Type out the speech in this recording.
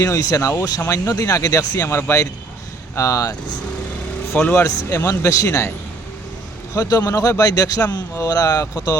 হইছে না, ও সামান্য দিন আগে দেখছি আমার ভাইর ফলোয়ার্স এমন বেশি নাই, হয়তো মনে হয় ভাই দেখলাম ওরা কত।